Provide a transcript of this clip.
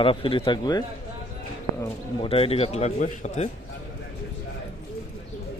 ভাড়া ফ্রি থাকবে, voter ID card লাগবে সাথে।